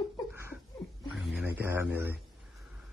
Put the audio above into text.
I'm gonna get Millie.